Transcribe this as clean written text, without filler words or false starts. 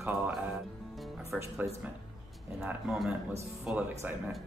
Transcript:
Call at our first placement. And that moment was full of excitement.